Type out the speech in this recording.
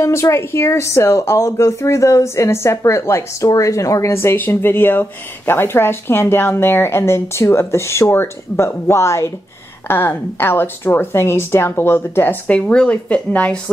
Right here, so I'll go through those in a separate like storage and organization video. Got my trash can down there, and then two of the short but wide Alex drawer thingies down below the desk. They really fit nicely.